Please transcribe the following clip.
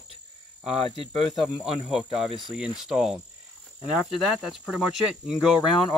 Did both of them unhooked, obviously installed. And after that, that's pretty much it. You can go around.